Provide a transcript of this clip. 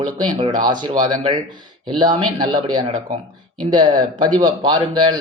உங்களுக்கும் எங்களோட ஆசீர்வாதங்கள் எல்லாமே நல்லபடியாக நடக்கும். இந்த பதிவை பாருங்கள்.